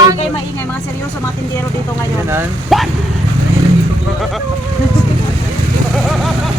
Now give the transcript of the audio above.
Kay maingay, mga seryoso mga tindero dito ngayon. Ganon.